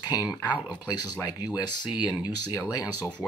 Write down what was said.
Came out of places like USC and UCLA and so forth.